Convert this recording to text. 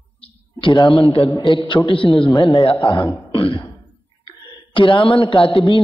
किरामन का एक छोटी सी नज़्म है, नया आहंग। किरामन कातिबीन।